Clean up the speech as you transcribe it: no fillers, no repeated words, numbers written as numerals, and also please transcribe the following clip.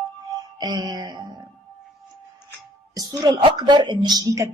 الصورة الأكبر إن شريكك.